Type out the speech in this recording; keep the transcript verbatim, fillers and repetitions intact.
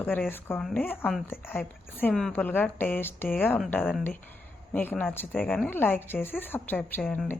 Sugar వేసుకోండి, అంతే అయిపోయి సింపుల్గా టేస్టీగా ఉంటుందండి. మీకు నచ్చితే కానీ లైక్ చేసి సబ్స్క్రైబ్ చేయండి.